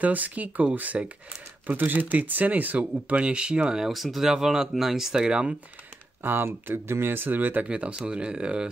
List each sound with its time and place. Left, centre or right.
0.0 s speech: right
3.8 s speech: centre; by 5.6 s right
6.2 s speech: right
7.2 s speech: right
7.6 s speech: right